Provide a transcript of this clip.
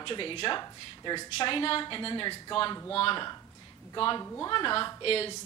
Of Asia. There's China, and then there's Gondwana. Gondwana is